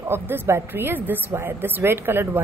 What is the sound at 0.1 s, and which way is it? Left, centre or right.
A woman's voice, right.